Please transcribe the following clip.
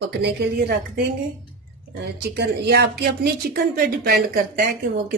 पकने के लिए रख देंगे। चिकन ये आपकी अपनी चिकन पे डिपेंड करता है कि वो।